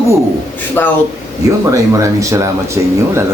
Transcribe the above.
Shout out. Yun, maraming maraming salamat sa inyo. Lalo